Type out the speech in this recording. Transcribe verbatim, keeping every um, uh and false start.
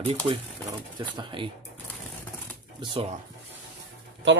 عليكم، يا رب تفتح إيه بسرعة. طبعا.